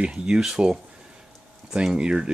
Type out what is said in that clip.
Useful thing.